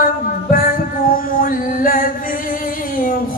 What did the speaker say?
ربكم الذي.